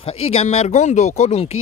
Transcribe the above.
Igen, mert gondolkodunk.